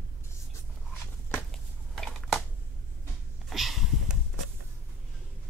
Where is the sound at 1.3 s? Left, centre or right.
Centre.